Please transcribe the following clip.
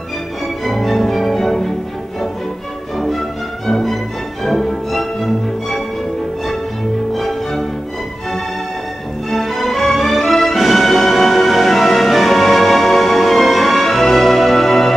(no speech)